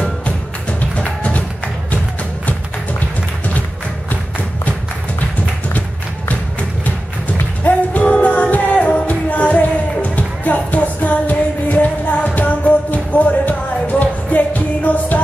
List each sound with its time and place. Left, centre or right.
0.7 s music: left
7.6 s music: left